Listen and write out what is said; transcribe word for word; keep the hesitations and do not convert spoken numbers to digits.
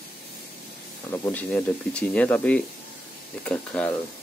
Walaupun sini ada bijinya tapi ini gagal.